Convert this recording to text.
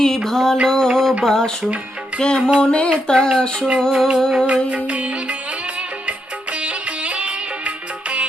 ভালোবাসো কেমনে তা সই।